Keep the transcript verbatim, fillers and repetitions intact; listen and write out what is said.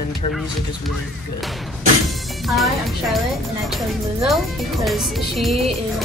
And her music is really good. Hi, I'm Charlotte, and I chose Lizzo because she is